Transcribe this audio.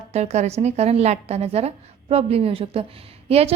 पातळ करायचं नाही, कारण लाटताना जरा प्रॉब्लेम येऊ शकतो. याच्या.